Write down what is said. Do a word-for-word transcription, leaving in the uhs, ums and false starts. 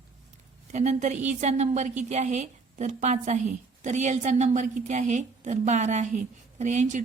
त्यानंतर ईचा नंबर किती आहे? तर पाच आहे. तर एलचा नंबर किती आहे? तर बारा आहे. तर यांची.